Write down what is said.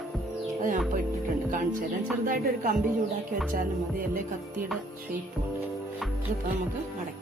അത് ഞാൻ ഇപ്പോൾ ഇട്ടിട്ടുണ്ട്, കാണിച്ചു തരാം. ചെറുതായിട്ടൊരു കമ്പി ചൂടാക്കി വെച്ചാലും മതി, അല്ലെ കത്തിയുടെ ഷേപ്പ്. ഇതിപ്പോൾ നമുക്ക് മടക്കി.